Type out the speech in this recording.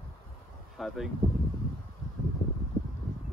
Having.